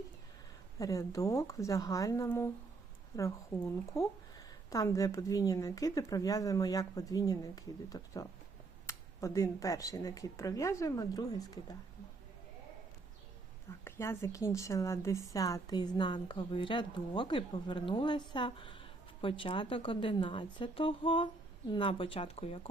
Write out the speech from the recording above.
Рядок в загальному рахунку. Там, де подвійні накиди, пров'язуємо як подвійні накиди. Тобто один перший накид пров'язуємо, другий скидаємо. Так, я закінчила 10-й ізнанковий рядок і повернулася в початок 11-го, на початку якого